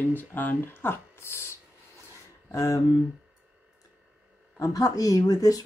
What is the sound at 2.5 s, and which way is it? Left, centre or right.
Speech, left.